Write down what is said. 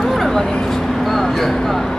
환호를 많이 해주시니까 저희가.